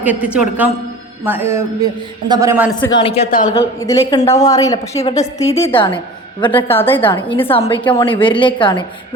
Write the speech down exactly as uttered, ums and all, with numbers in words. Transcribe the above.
എത്തിച്ചു കൊടുക്കാൻ എന്താ പറയുക, മനസ്സ് കാണിക്കാത്ത ആളുകൾ ഇതിലേക്ക് ഉണ്ടാവുക അറിയില്ല. പക്ഷേ ഇവരുടെ സ്ഥിതി ഇതാണ്, ഇവരുടെ കഥ ഇതാണ്. ഇനി സംഭവിക്കാൻ പോണ ഇവരിലേക്കാണ്.